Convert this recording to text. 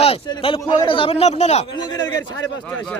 তাহলে কুয়াকাটা যাবেন না আপনারা? কুয়াকাটার গাড়ি 5:30 আসে।